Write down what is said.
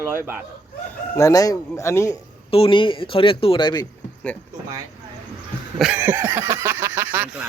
500 บาท ไหนไหนอันนี้ตู้นี้เขาเรียกตู้อะไรพี่ เนี่ย ตู้ไม้ กลาง